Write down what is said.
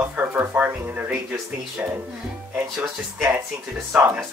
Of her performing in the radio station, and she was just dancing to the song. I was